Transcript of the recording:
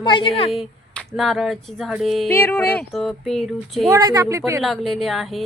मध्ये नारळाची झाडे, पेरू रे. परत पेरूचे पेरू गोड आहेत आपले पण पेरू. लागलेले आहे.